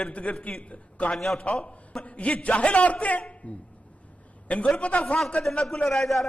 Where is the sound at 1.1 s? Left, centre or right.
Centre.